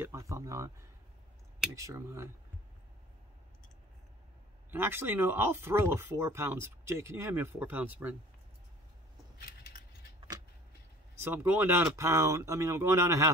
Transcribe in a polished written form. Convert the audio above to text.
Get my thumb down. Make sure my... And actually, you know, I'll throw a 4 pound. Jake, can you hand me a 4 pound spring? So I'm going down a pound. I mean, I'm going down a half.